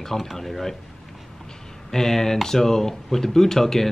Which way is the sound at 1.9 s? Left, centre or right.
Centre.